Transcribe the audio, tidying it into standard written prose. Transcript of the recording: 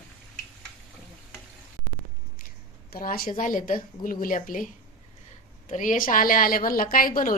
तर असे झाले तर गुलगुले आपले. तर यश आल्या आल्या म्हणला काय बनवलं?